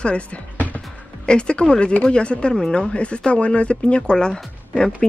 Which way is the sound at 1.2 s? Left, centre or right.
Centre.